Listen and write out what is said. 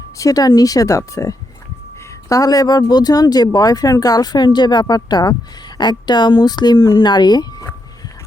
সেটা নিষেধ আছে। তাহলে এবার বুঝুন যে বয়ফ্রেন্ড গার্লফ্রেন্ড যে ব্যাপারটা, একটা মুসলিম নারী।